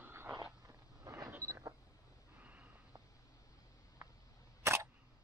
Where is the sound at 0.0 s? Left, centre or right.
Right.